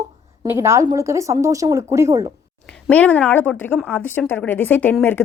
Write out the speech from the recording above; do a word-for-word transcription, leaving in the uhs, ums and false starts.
இன்னைக்கு நாள் முழுக்கவே சந்தோஷம் உங்களுக்கு குடிகொள்ளும். மேலும் இந்த நாளை பொறுத்த வரைக்கும் அதிர்ஷ்டம் தரக்கூடிய திசை தென்மேற்கு.